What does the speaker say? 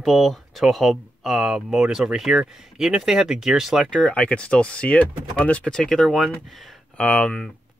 Tow haul mode is over here. Even if they had the gear selector, I could still see it on this particular one.